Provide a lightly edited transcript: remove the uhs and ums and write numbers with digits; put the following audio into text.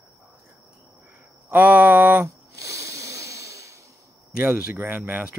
Yeah, there's a Grandmaster.